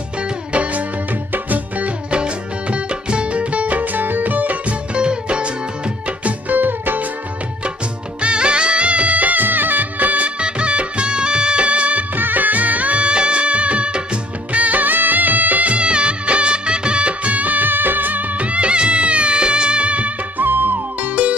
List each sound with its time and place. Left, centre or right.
0.5 s music: right
1.3 s music: right
2.0 s music: right
4.9 s music: right
6.5 s music: right
8.2 s music: right
12.2 s music: right
18.5 s music: right
20.3 s music: right